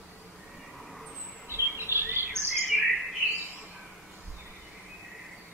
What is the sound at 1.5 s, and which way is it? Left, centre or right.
Chirp, right.